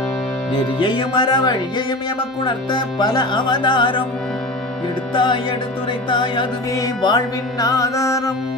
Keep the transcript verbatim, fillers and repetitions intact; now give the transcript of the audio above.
நெறியையும் அறவழியையும் எமக்குணர்த்த பல அவதாரம் எடுத்தாய் எடுத்துரைத்தாய் அதுவே வாழ்வின் ஆதாரம்.